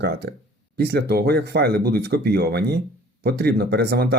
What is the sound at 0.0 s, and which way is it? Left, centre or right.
Speech, right.